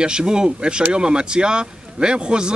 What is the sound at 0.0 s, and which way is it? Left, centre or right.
Speech, right.